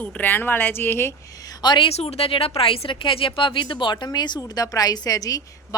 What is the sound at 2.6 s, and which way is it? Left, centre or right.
Speech, left.